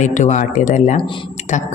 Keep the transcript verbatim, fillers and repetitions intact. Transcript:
ഇട്ട് വാട്ടിയതല്ല. തക്കാളി.